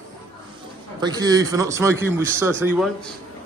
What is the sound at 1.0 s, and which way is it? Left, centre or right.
Speech, centre.